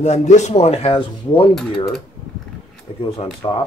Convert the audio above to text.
And then this one has one gear that goes on top.